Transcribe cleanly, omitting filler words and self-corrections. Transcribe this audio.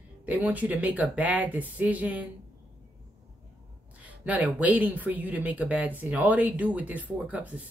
They want you to make a bad decision. No, they're waiting for you to make a bad decision. All they do with this Four Cups is